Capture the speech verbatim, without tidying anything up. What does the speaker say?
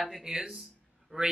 Natin is.